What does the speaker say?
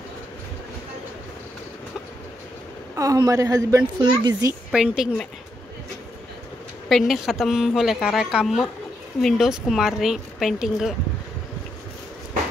हमारे husband full busy painting में, painting ख़त्म हो लेकर आ रहा है काम, विंडोज़ को मार रही पेंटिंग।